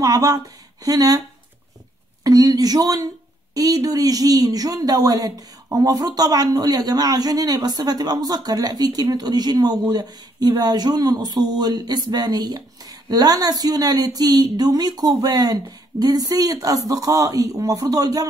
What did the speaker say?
مع بعض. هنا Jean est d'origine، جون ده ولد، ومفروض طبعا نقول يا جماعة جون هنا يبقى الصفة تبقى مذكر، لا في كلمة origine موجودة، يبقى جون من أصول إسبانية. La nationalité de mes copains، جنسية أصدقائي، ومفروض أقول جمع.